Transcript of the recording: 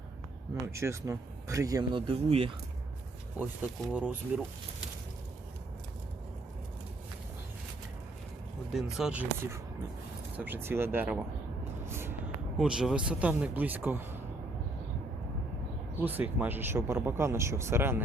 Ну, чесно, приємно дивує. Ось такого розміру. Один з саджанців, ну, це вже ціле дерево. Отже, висота в них близько в усіх майже, що в барбакана, що в сирени.